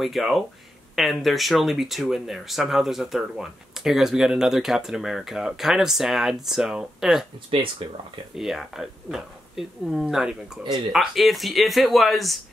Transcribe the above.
We go, and there should only be two in there. Somehow there's a third one. Here, guys, we got another Captain America. Kind of sad, so eh. It's basically Rocket. Yeah, no, not even close. It is. If it was.